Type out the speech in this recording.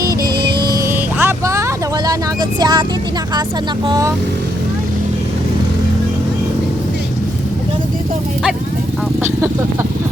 Aba, nawala na agad si ate. Tinakasan ako. Magkano dito? Ay, oh.